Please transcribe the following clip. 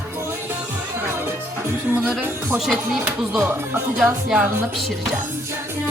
Şöyle göstereyim. Şimdi bunları poşetleyip buzluğa atacağız. Yarın da pişireceğiz.